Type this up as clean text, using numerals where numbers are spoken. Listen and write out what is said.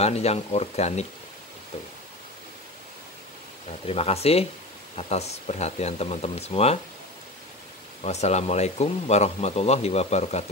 Yang organik itu. Nah, terima kasih atas perhatian teman-teman semua. Wassalamualaikum warahmatullahi wabarakatuh.